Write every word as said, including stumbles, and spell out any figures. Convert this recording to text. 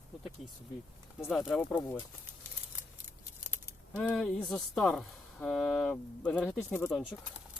Ну, такий собі. Не знаю, треба пробувати. Е, Ізостар. Е, енергетичний батончик.